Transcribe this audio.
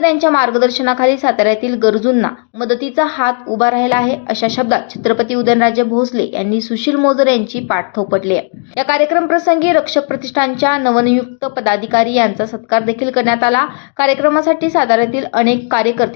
यांच्या मार्गदर्शनाखाली साताऱ्यातील गरजूंना मदतीचा हात उभा राहिला आहे, अशा शब्दात छत्रपती उदयनराजे भोसले यांनी सुशील मोजर यांची पाठ थोपटली आहे. या कार्यक्रम प्रसंगी रक्षक प्रतिष्ठानच्या नवनियुक्त पदाधिकारी यांचा सत्कार देखील करण्यात आला. कार्यक्रमासाठी साताऱ्यातील अनेक कार्यकर्ते.